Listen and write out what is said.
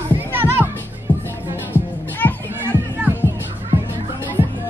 Take that out. Hey,